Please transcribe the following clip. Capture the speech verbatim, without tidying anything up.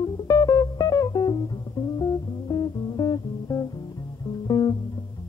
(no speech)